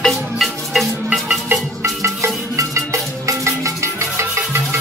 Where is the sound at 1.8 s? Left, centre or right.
Right.